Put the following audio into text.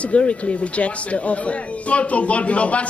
Categorically rejects the offer. Go to Godwin.